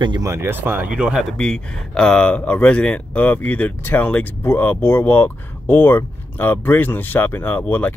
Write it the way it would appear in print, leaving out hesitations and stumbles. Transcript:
Spend your money. That's fine. You don't have to be a resident of either Town Lakes Boardwalk or Bridgeland shopping. Well, like